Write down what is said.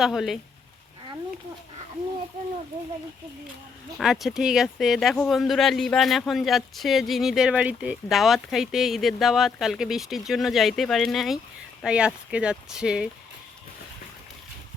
তাহলে। আমি এটা নদীর বাড়িতে দিয়ে আসবো। আচ্ছা ঠিক আছে। দেখো বন্ধুরা, লিবান এখন যাচ্ছে জিনিদের বাড়িতে দাওয়াত খাইতে, ঈদের দাওয়াত। কালকে বৃষ্টির জন্য যাইতে পারে নাই, তাই আজকে যাচ্ছে।